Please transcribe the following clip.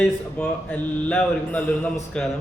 അപ്പോൾ എല്ലാവർക്കും നല്ലൊരു നമസ്കാരം.